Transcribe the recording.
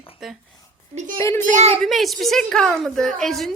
Bitti. Bir de Benim Zeynep'ime hiçbir şey kalmadı. Ecin.